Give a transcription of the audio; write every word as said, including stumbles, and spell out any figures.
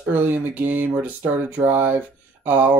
Early in the game or to start a drive, uh,